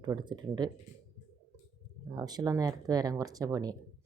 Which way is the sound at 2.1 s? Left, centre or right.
Centre.